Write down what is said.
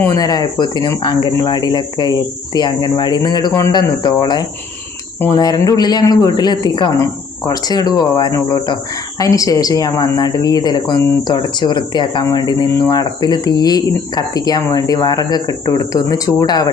3:30 ആയപ്പോഴത്തേനും അംഗൻവാടിയിലൊക്കെ എത്തി. അംഗൻവാടിയിൽ നിന്ന് ഇങ്ങോട്ട് കൊണ്ടുവന്നു കേട്ടോ ഓളെ. 3:30-ന്റെ ഉള്ളിൽ ഞങ്ങൾ വീട്ടിലെത്തിക്കാണും. കുറച്ച് ഇങ്ങോട്ട് പോകാനുള്ളൂ കേട്ടോ. അതിന് ശേഷം ഞാൻ വന്നാണ്ട് വീതിയിലൊക്കെ ഒന്ന് തുടച്ച് വൃത്തിയാക്കാൻ വേണ്ടി നിന്നു. അടപ്പിൽ തീ കത്തിക്കാൻ വേണ്ടി വിറകൊക്കെ ഇട്ട് കൊടുത്തു. ഒന്ന് ചൂടാവട്ടെ.